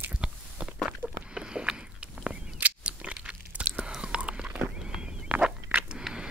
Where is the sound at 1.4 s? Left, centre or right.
Centre.